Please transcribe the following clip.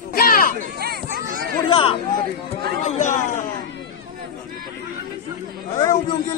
बरिया।